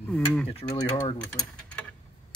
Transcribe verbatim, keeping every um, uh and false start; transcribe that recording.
Mm. It's really hard with it.